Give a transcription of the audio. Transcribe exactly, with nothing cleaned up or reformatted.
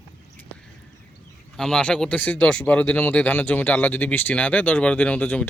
আমরা আশা করতেছি দশ বারো দিনের মধ্যে ধানের জমিটা, আল্লাহ যদি বৃষ্টি না দেয়, দশ বারো দিনের মধ্যে জমিটা।